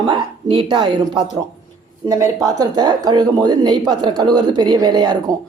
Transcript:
நீட்டாக ஆயிரும் பாத்திரம். இந்த மாதிரி பாத்திரத்தை கழுகும் போது நெய் பாத்திரம் கழுவுறது பெரிய வேலையாக இருக்கும்.